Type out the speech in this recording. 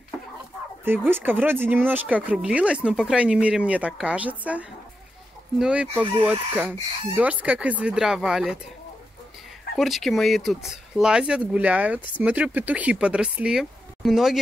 Тайгуська вроде немножко округлилась, но, по крайней мере, мне так кажется. Ну и погодка. Дождь как из ведра валит. Курочки мои тут лазят, гуляют. Смотрю, петухи подросли. Многие